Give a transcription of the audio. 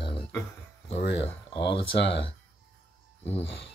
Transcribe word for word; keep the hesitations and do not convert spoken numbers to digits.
For real. All the time. Mm.